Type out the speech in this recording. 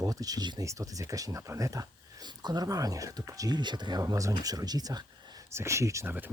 Roboty czy dziwne istoty z jakaś inna planeta. Tylko normalnie, że tu podzielili się, tak jak w Amazonii przy rodzicach, seksili czy nawet.